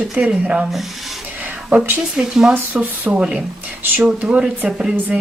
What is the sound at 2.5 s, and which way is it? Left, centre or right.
Speech, right.